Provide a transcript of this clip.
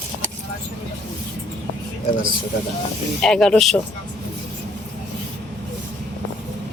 1100 টাকা। 1100।